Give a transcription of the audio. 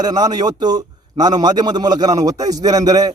ನಾನು ಇವತ್ತು ಮಾಧ್ಯಮದ ಮೂಲಕ ನಾನು ಒತ್ತಾಯಿಸಿದ್ದೇನೆಂದರೆ.